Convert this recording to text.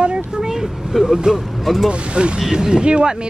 Water for me? I'm not an idiot. Do you want me